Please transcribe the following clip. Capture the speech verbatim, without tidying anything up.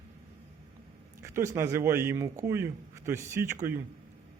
Хтось називає її мукою, хтось січкою.